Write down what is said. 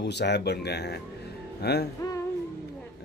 साहब बन गए हैं। हैं?